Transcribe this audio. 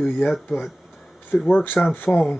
Yet, but if it works on phone.